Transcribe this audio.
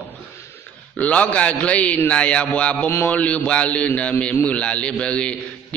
လောကချၢအံၤ နၤယၤပှၤ ပမိၢ်လုၢ်ပှၤလုၢ်နမ့ၢ်မုၢ်လၢ်လ့ပဂ့ၤ တု